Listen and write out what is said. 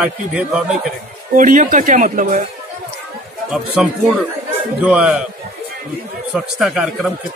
Party भेदभाव नहीं करेंगे। ओडीएफ का क्या मतलब है? अब संपूर्ण जो है स्वच्छता कार्यक्रम के।